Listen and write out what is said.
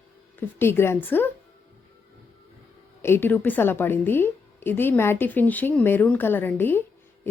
50 grams 80 rupees అలా పడింది. ఇది మ్యాటి finishing maroon colour అండి.